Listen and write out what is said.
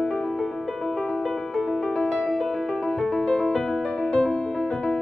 (no speech)